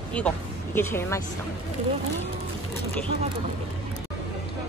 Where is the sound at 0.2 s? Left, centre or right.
Centre.